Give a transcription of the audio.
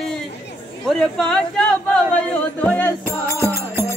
ओरे बाजा बाबा यो दोये।